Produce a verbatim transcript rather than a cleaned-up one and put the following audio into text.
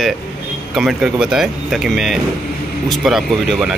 Comment करके बताएं ताकि मैं उस पर आपको वीडियो बना।